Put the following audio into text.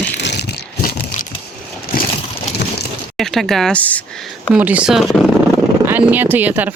একটা গাছ মরিচর আনিয়া থইয়া তার।